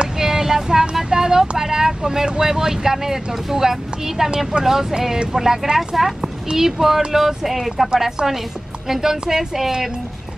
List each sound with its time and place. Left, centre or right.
0.2 s vehicle: centre
1.6 s a woman's voice: centre
4.5 s speech: right
5.3 s a woman's voice: centre